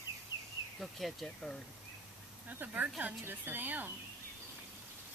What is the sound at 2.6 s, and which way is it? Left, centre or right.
A woman's voice, right.